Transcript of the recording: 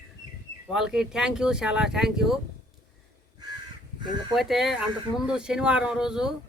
వాళ్ళకి thank you, చాలా thank you. ఇంకపోతే అంతకుముందు శనివారం రోజు.